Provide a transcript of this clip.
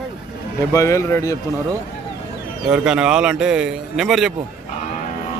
70,000 rate చెప్తున్నారు. ఎవరికైనా కావాలంటే నెంబర్ చెప్పు.